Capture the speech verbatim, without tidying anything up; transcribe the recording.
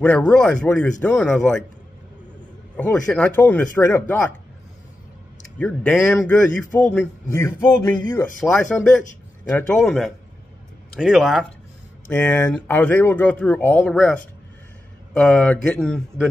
When I realized what he was doing, I was like, holy shit. And I told him this straight up, Doc, you're damn good. You fooled me. You fooled me. You a sly son of a bitch. And I told him that. And he laughed. And I was able to go through all the rest, uh, getting the